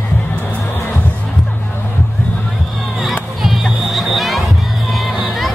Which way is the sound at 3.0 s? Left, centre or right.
Centre.